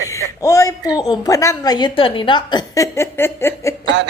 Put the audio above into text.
โอ้ย ปู่อมพนันไว้อยู่ตัวนี้เนาะ อันน